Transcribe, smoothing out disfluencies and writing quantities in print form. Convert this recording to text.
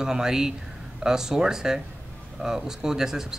हमारी सोर्स है उसको जैसे सबसे।